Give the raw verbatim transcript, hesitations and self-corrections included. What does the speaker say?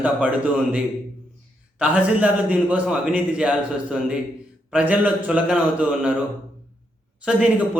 పడుతూ ఉంది. తహసీల్దార్లు దీనికోసం అవినీతి చేయాల్సి వస్తుంది. ప్రజల్లో చులకన అవుతూ ఉన్నారు. సో దీనికి.